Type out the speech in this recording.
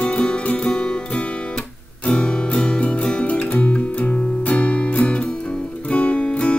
(no speech)